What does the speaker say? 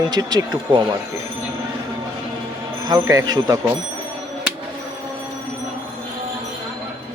ইঞ্চির চেয়ে একটু কম আর কি, হালকা এক সুতা কম।